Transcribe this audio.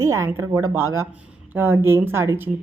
Anchor కూడా బాగా games ఆడించింది.